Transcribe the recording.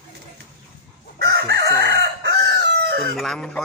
ជើងសទំឡាំ។